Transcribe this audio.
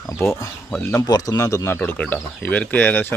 അപ്പോൾ എല്ലാം പുറത്തുനിന്നാണ് തിന്നാട്ട് കൊടുക്കട്ടോ. ഇവർക്ക് ഏകദേശം.